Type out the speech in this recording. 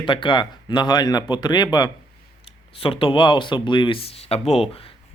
Така нагальна потреба, сортова особливість або